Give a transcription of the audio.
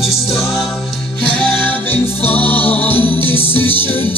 You stop having fun. This is your